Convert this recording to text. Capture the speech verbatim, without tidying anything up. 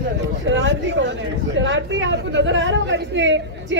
शरारती कौन है? शरारती आपको नजर आ रहा होगा जिसने।